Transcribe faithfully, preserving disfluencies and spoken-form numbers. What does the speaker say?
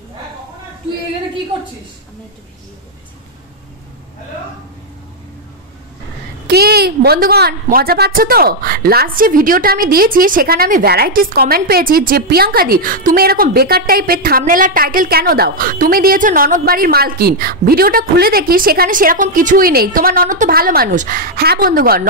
তুই এখানে কি করছিস? আমি একটু ভিডিও করছি। কি বন্ধুগণ, মজা পাচ্ছ তো? লাস্ট যে ভিডিওটা আমি দিয়েছি সেখানে আমি ভ্যারাইটিস কমেন্ট পেয়েছি যে প্রিয়াঙ্কা দি, তুমি এরকম বেকার টাইপের থাম্বনেল আর টাইটেল কেন দাও, তুমি দিয়েছো ননদ বাড়ির মালকিন। ভিডিওটা খুলে দেখি সেখানে সেরকম কিছুই নেই, তোমার ননদ তো ভালো মানুষ। হ্যাঁ বন্ধুগণ।